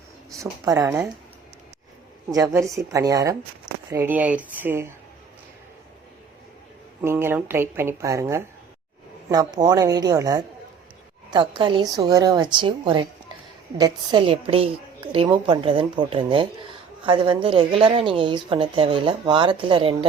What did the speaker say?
சூப்பரான ஜவ்வரிசி பணியாரம் ரெடி ஆயிடுச்சு. நீங்களும் ட்ரை பண்ணி பாருங்கள். நான் போன வீடியோவில் தக்காளி சுகரை வச்சு ஒரு டெட் செல் எப்படி ரிமூவ் பண்ணுறதுன்னு போட்டிருந்தேன். அது வந்து ரெகுலராக நீங்கள் யூஸ் பண்ண தேவையில்லை. வாரத்தில் 2.